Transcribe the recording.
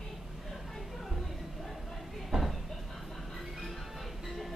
I totally destroyed my pants.